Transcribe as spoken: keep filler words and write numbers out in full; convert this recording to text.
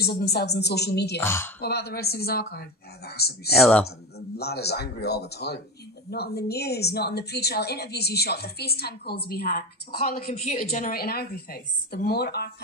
Of themselves on social media. What about the rest of his archive? Yeah, there has to be Hello. something. The lad is angry all the time. But not on the news, not on the pre-trial interviews we shot, the FaceTime calls we hacked. Well, can't the computer generate an angry face? The more archive.